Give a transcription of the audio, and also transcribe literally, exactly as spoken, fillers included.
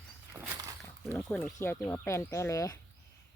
ผู้ลางคนก็เคลียร์จังว่าแป้นแต่แหล